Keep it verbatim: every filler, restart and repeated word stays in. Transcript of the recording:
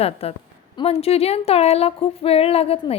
जातात. मंचुरियन तळायला खूप वेळ लागत नाही.